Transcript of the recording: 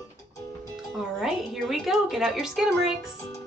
All right, here we go. Get out your Skinamarink.